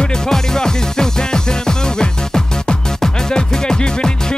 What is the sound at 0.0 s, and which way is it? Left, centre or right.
Music, left.